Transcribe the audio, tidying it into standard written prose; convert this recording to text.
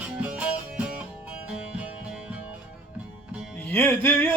Yedi.